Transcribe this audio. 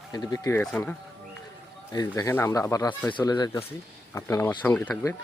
এটা বিক্রি হয়ে গেছে না? এই যে দেখেন, আমরা আবার রাস্তায় চলে যাইতেছি, আপনারা আমার সঙ্গে থাকবেন।